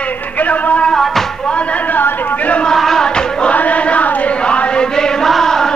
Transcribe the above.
كل ما عاد وأنا نادي، كل ما عاد وأنا نادي، والدي ما.